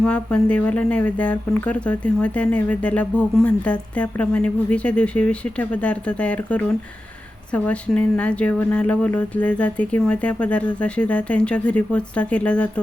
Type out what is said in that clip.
जेव्हा आपण देवाला नैवेद्य अर्पण करतो तेव्हा त्या नैवेद्याला भोग म्हणतात. त्याप्रमाणे भोगीच्या दिवशी विशिष्ट पदार्थ तयार करून सवाष्णींना जेवणाला बोलवले जाते किंवा त्या पदार्थाचा शिधा त्यांच्या घरी पोचता केला जातो.